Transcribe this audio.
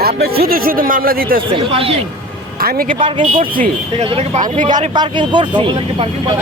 আপনি শুধু শুধু মামলা দিতেছেন। আমি কি পার্কিং করছি? আমি কি গাড়ি পার্কিং করছি?